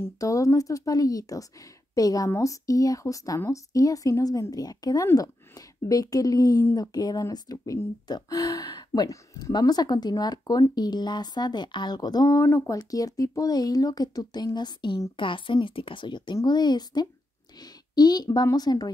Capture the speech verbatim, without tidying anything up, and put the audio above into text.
En todos nuestros palillitos pegamos y ajustamos y así nos vendría quedando. Ve qué lindo queda nuestro pinito. Bueno, vamos a continuar con hilaza de algodón o cualquier tipo de hilo que tú tengas en casa. En este caso yo tengo de este. Y vamos a enrollar.